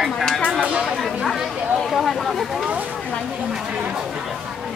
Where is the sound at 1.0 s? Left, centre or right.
Centre.